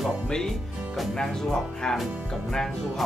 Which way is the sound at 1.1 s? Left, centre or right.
Centre.